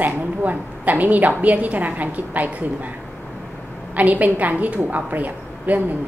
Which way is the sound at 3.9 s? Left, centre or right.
Right.